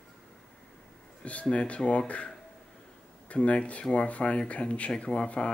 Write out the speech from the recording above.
This network connect Wi-Fi, you can check Wi-Fi.